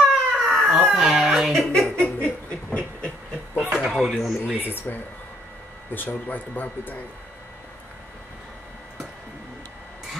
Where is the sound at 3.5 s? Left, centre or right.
Right.